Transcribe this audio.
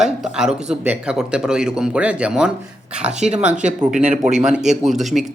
তো আরও কিছু ব্যাখ্যা করতে পারো এরকম করে, যেমন খাসির মাংসে প্রোটিনের পরিমাণ 21.